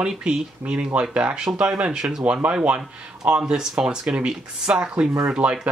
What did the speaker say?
720p, meaning like the actual dimensions, one by one, on this phone. It's going to be exactly mirrored like